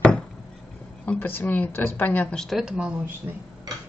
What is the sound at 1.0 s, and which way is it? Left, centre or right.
Speech, left.